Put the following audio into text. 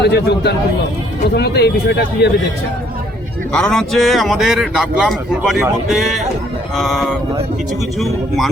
কংগ্রেসে যোগদান করলো, প্রথমত এই বিষয়টা কীভাবে দেখছেন? কারণ হচ্ছে আমাদের ডাবগ্রাম ফুলবাড়ির মধ্যে কিছু কিছু।